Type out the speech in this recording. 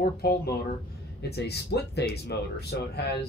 4-pole motor. It's a split phase motor, so it has